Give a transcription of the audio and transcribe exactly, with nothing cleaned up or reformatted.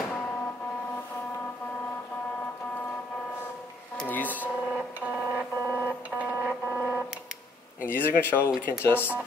In use, in user control, we can just